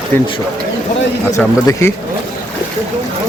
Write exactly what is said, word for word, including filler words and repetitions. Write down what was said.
তিনশো। আচ্ছা, আমরা দেখি।